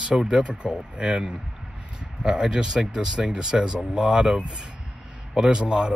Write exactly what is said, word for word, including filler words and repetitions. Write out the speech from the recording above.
So difficult. And I just think this thing just has a lot of, well, there's a lot of